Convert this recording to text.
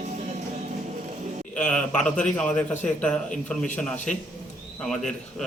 12 তারিখ আমাদের কাছে একটা ইনফরমেশন আসে আমাদের।